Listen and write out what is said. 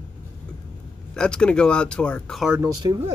That's going to go out to our Cardinals team, who